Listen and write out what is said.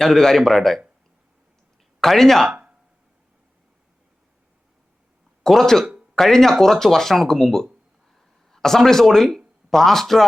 ഞാനൊരു കാര്യം പറയട്ടെ. കഴിഞ്ഞ കുറച്ച് വർഷങ്ങൾക്ക് മുമ്പ് അസംബ്ലീസ് ബോർഡിൽ പാസ്റ്റർ.